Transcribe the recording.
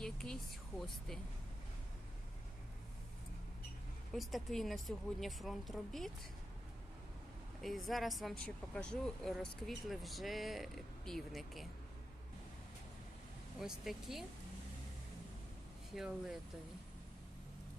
Якісь хости. Ось такий на сьогодні фронт робіт. І зараз вам ще покажу, розквітли вже півники. Ось такі фіолетові.